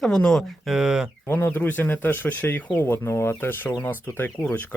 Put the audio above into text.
Та воно, друзі, не те, що ще й холодно, а те, що у нас тут і курочка.